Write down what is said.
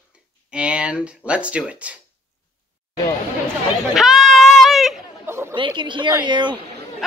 And let's do it. Hi! They can hear you.